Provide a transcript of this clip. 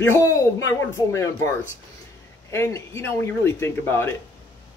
Behold my wonderful man parts. And, you know, when you really think about it,